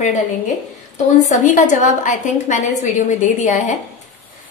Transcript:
डलेंगे, तो उन सभी का जवाब I think मैंने इस वीडियो में दे दिया है।